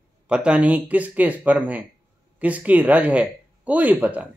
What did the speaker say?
पता नहीं किसके स्पर्म है, किसकी रज है, कोई पता नहीं।